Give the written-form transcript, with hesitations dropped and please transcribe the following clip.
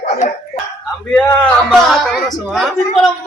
আম্বিয়া, মা, কেমন আছো মা?